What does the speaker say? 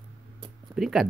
Brincadeira.